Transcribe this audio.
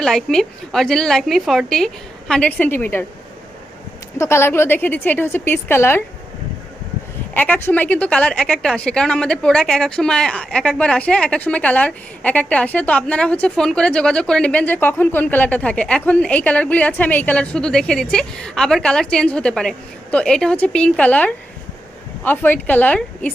Like me, original like me 40 100 centimetre. তো কালারগুলো দেখে দিচ্ছি। এটা হচ্ছে পিচ কালার। এক এক সময় কিন্তু কালার এক একটা আসে, কারণ আমাদের প্রোডাক্ট এক এক সময় এক একবার আসে, এক এক সময় কালার এক একটা আসে। তো আপনারা হচ্ছে ফোন করে যোগাযোগ করে নেবেন যে কখন কোন কালারটা থাকে। এখন এই কালারগুলি আছে, আমি এই কালার শুধু দেখিয়ে দিচ্ছি, আবার কালার চেঞ্জ হতে পারে। তো এটা হচ্ছে pink colour, off white colour.